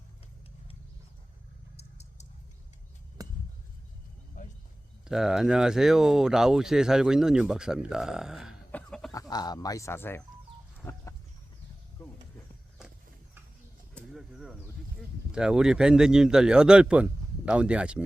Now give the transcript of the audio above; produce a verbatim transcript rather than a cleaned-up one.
자, 안녕하세요. 라오스에 살고 있는 윤 박사입니다. 아, 많이 사세요. 자, 우리 밴드님들 여덟 분 라운딩 하십니다.